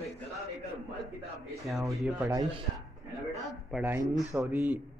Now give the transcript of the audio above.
यहाँ हो रही है पढ़ाई, पढ़ाई नहीं सॉरी।